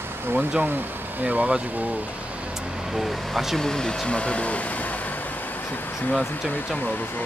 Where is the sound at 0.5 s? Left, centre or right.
Right.